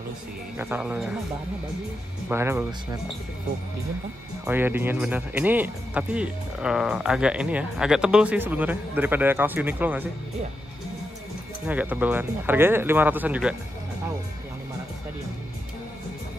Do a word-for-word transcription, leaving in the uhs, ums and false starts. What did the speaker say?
Sih. Gak terlalu ya. Cuma bahannya bagus. Bahannya bagus banget. Tuh, dingin kan? Oh iya, dingin bener. Ini tapi uh, agak ini ya, agak tebel sih sebenarnya daripada kaos Uniqlo nggak sih? Iya. Ini agak tebelan. Harganya lima ratusan juga. Nggak tahu, yang lima ratus tadi yang ini.